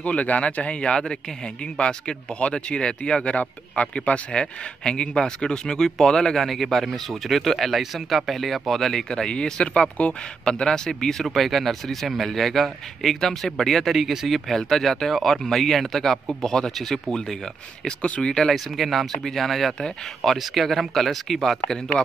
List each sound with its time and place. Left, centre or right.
0.0 s speech: left
4.3 s speech: left
6.4 s speech: centre
9.1 s speech: left
11.2 s speech: centre
18.5 s speech: centre